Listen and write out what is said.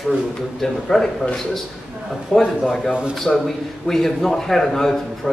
Through the democratic process, appointed by government, so we have not had an open process.